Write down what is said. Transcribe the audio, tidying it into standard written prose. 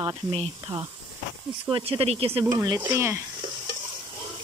साथ में था। इसको अच्छे तरीके से भून लेते हैं।